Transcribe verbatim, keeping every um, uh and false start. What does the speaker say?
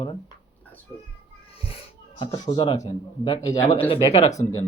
করেন, হাতটা সোজা রাখেন। ব্যাক, এই যে আবার এটা বেঁকা রাখছেন কেন?